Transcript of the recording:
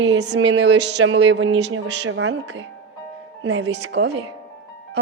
Змінили щемливо ніжні вишиванки на військові.